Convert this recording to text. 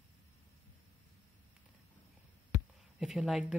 If you like the